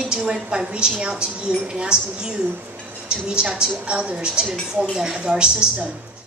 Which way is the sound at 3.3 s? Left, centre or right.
Centre.